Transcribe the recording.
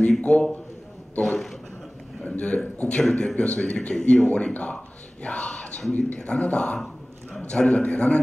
있고 또 이제 국회를 대표해서 이렇게 이어오니까 야, 참 대단하다. 자리가 대단한.